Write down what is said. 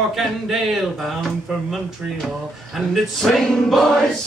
And ale bound for Montreal, and it's swing, boys.